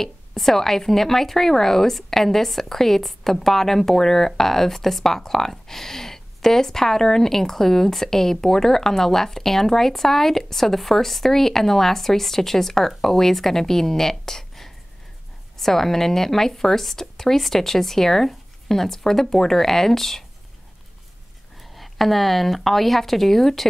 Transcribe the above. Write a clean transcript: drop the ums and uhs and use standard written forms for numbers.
So I've knit my 3 rows, and this creates the bottom border of the Spotcloth. This pattern includes a border on the left and right side, so the first 3 and the last 3 stitches are always going to be knit. So I'm going to knit my first 3 stitches here, and that's for the border edge. And then all you have to do to